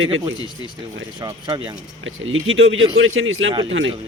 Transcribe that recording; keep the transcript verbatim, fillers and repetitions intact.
থেকে পঁচিশ, তিরিশ থেকে পঁচিশ, সব সব ইয়াং। আচ্ছা, লিখিত অভিযোগ করেছেন ইসলামপুর থানায়?